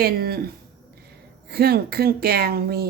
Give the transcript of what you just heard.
เป็น เครื่องแกงมี